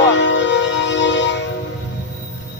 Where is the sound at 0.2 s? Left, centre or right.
Left.